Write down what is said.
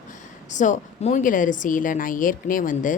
so மூங்கில் அரிசியில் நான் ஏற்கனவே வந்து